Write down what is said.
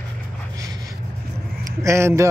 And